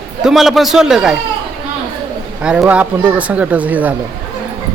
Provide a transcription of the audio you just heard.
तुम्हाला पण सोडलं काय? अरे वा, आपण दोघं संकटच हे झालं.